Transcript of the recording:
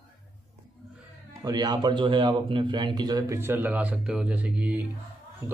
और यहाँ पर जो है आप अपने फ्रेंड की जो है पिक्चर लगा सकते हो, जैसे कि।